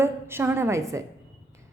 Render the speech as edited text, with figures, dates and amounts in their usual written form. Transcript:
शहाणं व्हायचं आहे.